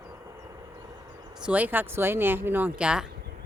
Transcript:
สวยคักสวยแน่พี่น้องจ๋า